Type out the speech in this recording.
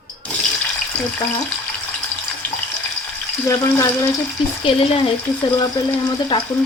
हे पहा, जे आपण गाजराचे पीस केलेले आहेत ते सर्व आपल्याला ह्यामध्ये टाकून.